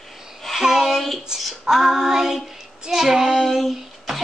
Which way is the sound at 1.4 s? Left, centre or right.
Centre.